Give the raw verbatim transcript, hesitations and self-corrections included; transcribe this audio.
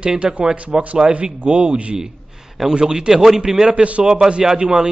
Tentacle com Xbox Live Gold. É um jogo de terror em primeira pessoa baseado em uma lenda.